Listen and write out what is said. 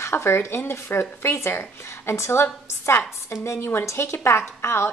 Covered in the freezer until it sets, and then you want to take it back out.